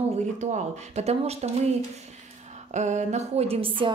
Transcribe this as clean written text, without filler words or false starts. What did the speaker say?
Новый ритуал, потому что мы находимся.